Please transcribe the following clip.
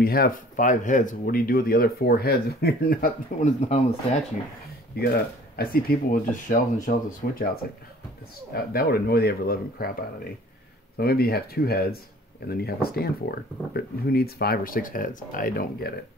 You have 5 heads. What do you do with the other 4 heads when you're not, when it's not on the statue? You gotta. I see people with just shelves and shelves of switch outs. Like that would annoy the ever-loving crap out of me. So maybe you have 2 heads and then you have a stand for it. But who needs 5 or 6 heads? I don't get it.